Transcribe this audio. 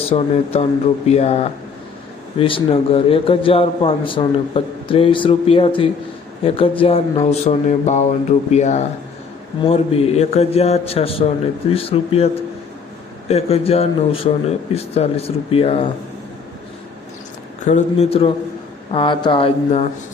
103 રૂપિયા. વિસનગર 1523 રૂપિયાથી 1952 રૂપિયા. મોરબી 1630 રૂપિયાથી 1945 રૂપિયા. ખેડૂત મિત્રો, આ હતા આજના.